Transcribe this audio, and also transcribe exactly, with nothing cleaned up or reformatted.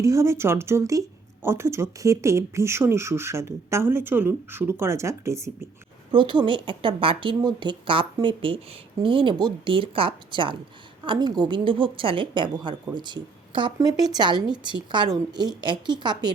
তৈরি হবে চটজলদি, অথচ খেতে ভীষণই সুস্বাদু। তাহলে চলুন শুরু করা যাক রেসিপি। প্রথমে একটা বাটির মধ্যে কাপ মেপে নিয়ে নেব দেড় কাপ চাল। আমি গোবিন্দভোগ চালের ব্যবহার করেছি। কাপ মেপে চাল নিচ্ছি কারণ এই একই কাপের।